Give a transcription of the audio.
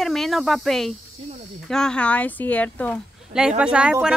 Menos, papel. Sí, no les dije. Ajá, es cierto. La vez pasada fueron.